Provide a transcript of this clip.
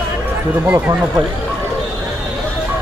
తిరుమల కొండపై.